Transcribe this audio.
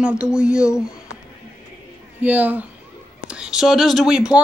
Of the Wii U. Yeah. So this is the Wii Party.